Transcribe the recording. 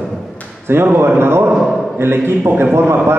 Señor gobernador, el equipo que forma parte